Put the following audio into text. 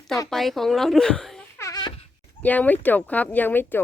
ต่อไปของเราด้วย ยังไม่จบครับยังไม่จบ